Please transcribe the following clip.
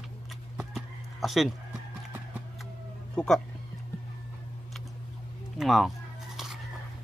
Asin. Suka. Nga.